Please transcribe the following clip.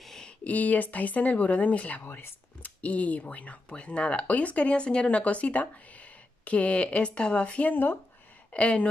Y estáis en el buró de mis labores. Y bueno, pues nada, hoy os quería enseñar una cosita que he estado haciendo. No.